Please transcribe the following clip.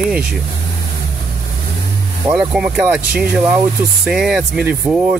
Olha como que ela atinge lá 800 milivolts.